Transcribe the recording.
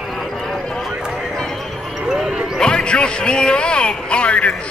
I just love hide and